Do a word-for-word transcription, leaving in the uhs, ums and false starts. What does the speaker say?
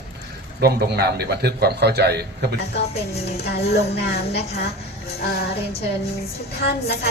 ร่วมลงนามในบันทึกความเข้าใจเพื่อเป็น ก็เป็นการลงนามนะคะเอ่อเรียนเชิญทุกท่านนะคะ